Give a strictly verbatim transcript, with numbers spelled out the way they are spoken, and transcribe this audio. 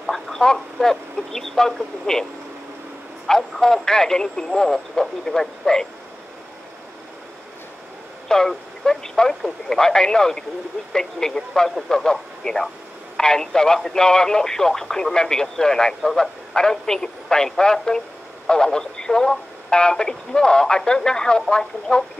I can't, if you've spoken to him, I can't add anything more to what he's already said. So you've already spoken to him. I, I know because he, he said to me, you've spoken to a Rob Skinner. And so I said, no, I'm not sure, because I couldn't remember your surname. So I was like, I don't think it's the same person. Oh, I wasn't sure. Um, but if not, I don't know how I can help you.